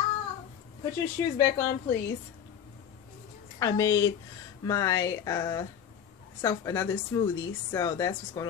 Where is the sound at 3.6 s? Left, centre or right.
Centre.